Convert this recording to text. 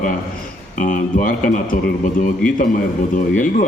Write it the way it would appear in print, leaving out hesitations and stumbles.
ದ್ವಾರಕಾನಾಥ್ ಅವರು ಇರ್ಬೋದು, ಗೀತಮ್ಮ ಇರ್ಬೋದು, ಎಲ್ಲರೂ.